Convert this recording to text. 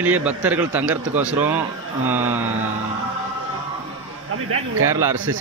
பக்தர்கள் தங்கறதுக்கோசரம் கேரளா அரசு.